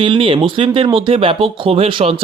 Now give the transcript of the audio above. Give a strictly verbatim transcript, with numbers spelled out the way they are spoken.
বিল নিয়ে মুসলিমদের মধ্যে ব্যাপক ক্ষোভের সঞ্চার।